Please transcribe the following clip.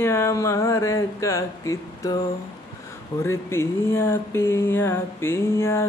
আমার একাকিত্ব। ওরে পিয়া পিয়া পিয়া।